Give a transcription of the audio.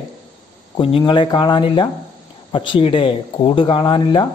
കുഞ്ഞുങ്ങളെ കാണാനില്ല, പക്ഷിയുടെ കൂട് കാണാനില്ല.